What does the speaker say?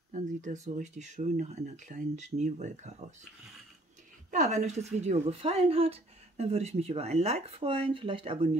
Dann sieht das so richtig schön nach einer kleinen Schneewolke aus. Ja, wenn euch das Video gefallen hat, dann würde ich mich über ein Like freuen. Vielleicht abonniert.